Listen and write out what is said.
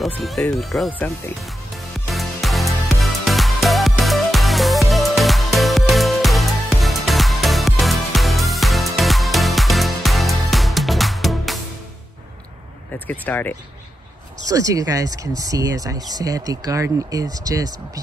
Grow some food, grow something. Let's get started. So as you guys can see, as I said, the garden is just